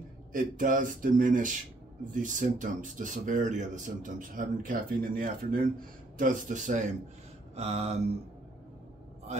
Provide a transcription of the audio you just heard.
It does diminish the symptoms, the severity of the symptoms. Having caffeine in the afternoon does the same. I